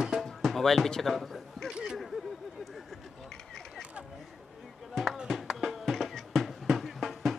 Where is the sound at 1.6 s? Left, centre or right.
Centre.